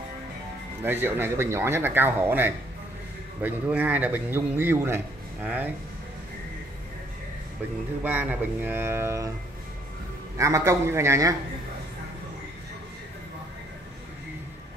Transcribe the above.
Đây rượu này cái bình nhỏ nhất là cao hổ này, bình thứ hai là bình nhung hưu này. Đấy. Bình thứ ba là bình Ama Công như cả nhà nhé.